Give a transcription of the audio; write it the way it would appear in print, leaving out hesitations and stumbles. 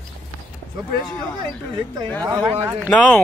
Só pra esse jogo aí, pelo jeito tá indo. Não.